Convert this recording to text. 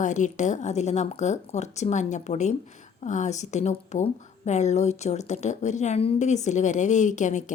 വാരിയിട്ട് അതിൽ നമുക്ക് കുറച്ച് മഞ്ഞൾപ്പൊടിയും ആവശ്യത്തിന് ഉപ്പും വെള്ളം ഒഴിച്ച് കൊടുത്തിട്ട് ഒരു 2 വിസിൽ വരെ വേവിക്കാൻ വെക്കാം.